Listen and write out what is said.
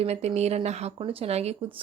ಮತ್ತು ನೀರನ್ನು ಹಾಕ್ಕೊಂಡು ಚೆನ್ನಾಗಿ.